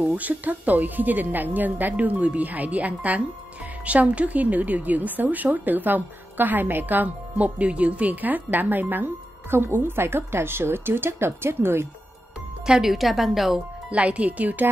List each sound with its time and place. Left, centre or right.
0.1 s a woman's voice: right
12.6 s speech: centre
12.9 s a woman's voice: centre
13.8 s speech: right